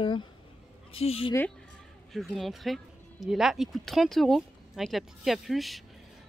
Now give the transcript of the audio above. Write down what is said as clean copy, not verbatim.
Petit gilet, je vais vous montrer. Il est là, il coûte 30 € avec la petite capuche.